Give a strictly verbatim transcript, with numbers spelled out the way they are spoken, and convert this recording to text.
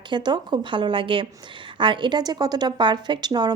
খেতেও খুব ভালো লাগে। আর এটা যে কতটা পারফেক্ট নরম।